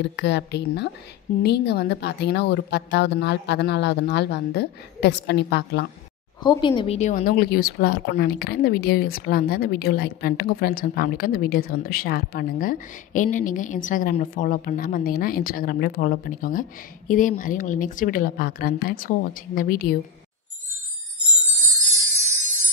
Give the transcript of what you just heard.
இருக்குது அப்படின்னா நீங்கள் வந்து பார்த்தீங்கன்னா ஒரு 10வது நாள் 14வது நாள் வந்து டெஸ்ட் பண்ணி பார்க்கலாம். ஹோப் இந்த வீடியோ வந்து உங்களுக்கு யூஸ்ஃபுல்லாக இருக்கும்னு நினைக்கிறேன். இந்த வீடியோ யூஸ்ஃபுல்லாக இருந்தால் இந்த வீடியோ லைக் பண்ணிட்டு உங்கள் ஃப்ரெண்ட்ஸ் அண்ட் ஃபேமிலிக்கு இந்த வீடியோஸை வந்து ஷேர் பண்ணுங்கள். என்ன நீங்கள் இன்ஸ்டாகிராமில் ஃபாலோ பண்ணாமல் இருந்தீங்கன்னா இன்ஸ்டாகிராம்லேயே ஃபாலோ பண்ணிக்கோங்க. இதே மாதிரி உங்களை நெக்ஸ்ட் வீடியோவில் பார்க்குறேன். Thanks for வாட்சிங் the video.